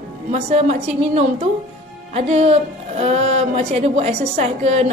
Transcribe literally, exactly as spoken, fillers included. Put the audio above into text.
Masa makcik minum tu, ada uh, makcik ada buat exercise ke?